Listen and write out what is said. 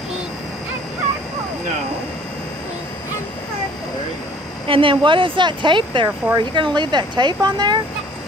Pink and purple. No. Pink and purple. There you go. And then what is that tape there for? Are you going to leave that tape on there? Yeah.